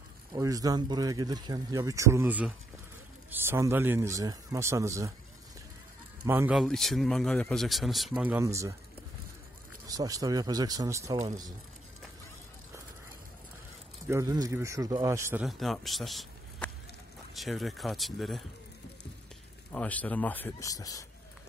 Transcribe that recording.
O yüzden buraya gelirken ya bir çulunuzu, sandalyenizi, masanızı, mangal için mangal yapacaksanız mangalınızı, saç tava yapacaksanız tavanızı. Gördüğünüz gibi şurada ağaçları ne yapmışlar? Çevre katilleri ağaçları mahvetmişler.